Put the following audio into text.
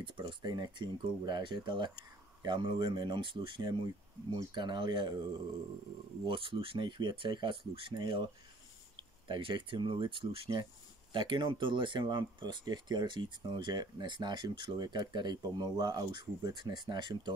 Sprostej, nechci nikoho urážet, ale já mluvím jenom slušně, můj kanál je o slušných věcech a slušný, jo. Takže chci mluvit slušně. Tak jenom tohle jsem vám prostě chtěl říct, no, že nesnáším člověka, který pomlouvá, a už vůbec nesnáším to,